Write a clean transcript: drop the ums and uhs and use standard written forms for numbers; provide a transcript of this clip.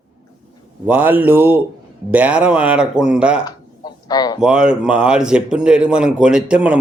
వాళ్ళు బేరం ఆడకుండా వాడు చెప్పిన రేటుకి మనం కొనిస్తే మనం.